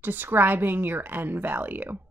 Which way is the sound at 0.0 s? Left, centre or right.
Right.